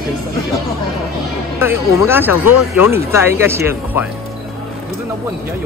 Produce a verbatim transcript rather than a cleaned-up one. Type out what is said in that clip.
我们刚刚想说有你在，应该写很快。不是那问题啊。